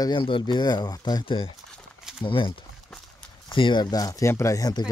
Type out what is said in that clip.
Viendo el video hasta este momento. Sí, verdad, siempre hay gente que